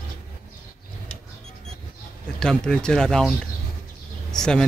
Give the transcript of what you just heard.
The temperature around 7